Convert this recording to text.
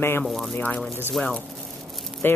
Mammal on the island as well. They